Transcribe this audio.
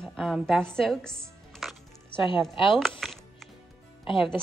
Bath soaks. So I have Elf, I have the